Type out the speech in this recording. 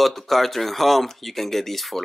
Go to Cartream Home, you can get these for